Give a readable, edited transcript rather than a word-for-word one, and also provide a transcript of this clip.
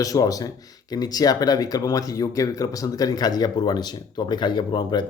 શું આવશે કે નીચે આપેલા વિકલ્પોમાંથી યોગ્ય વિકલ્પ પસંદ કરીને ખાલી જગ્યા પૂરવાની છે. તો આપણે ખાલી જગ્યા પૂરવાનો પ્રયત્ન.